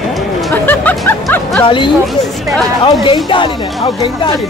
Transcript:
Dali, alguém dali, né? Alguém dali.